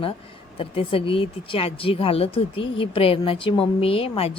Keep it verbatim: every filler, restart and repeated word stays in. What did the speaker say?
तर ते सगळी तिची आजी घालत होती. ही प्रेरणाची मम्मी आहे माझी.